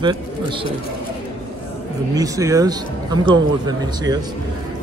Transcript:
Let's see. Venecia's. I'm going with Venecia's.